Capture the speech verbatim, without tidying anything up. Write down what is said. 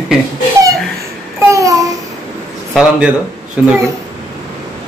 সালাম দিয়ে দাও সুন্দর করে।